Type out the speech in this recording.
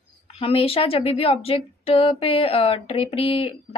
हमेशा जब भी ऑब्जेक्ट पे ड्रेपरी।